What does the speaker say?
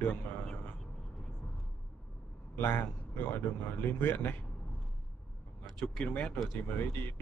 Đường làng, gọi là đường liên huyện đấy, khoảng chục km rồi thì mới đi.